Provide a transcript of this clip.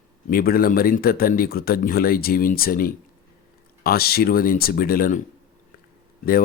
మీ బిడ్డల మరింత తండ్రి కృతజ్ఞులై జీవించని ఆశీర్వదించు బిడ్డలను. దేవ.